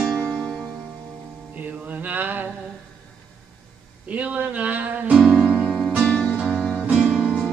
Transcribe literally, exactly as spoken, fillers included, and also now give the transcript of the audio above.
You and I, you and I.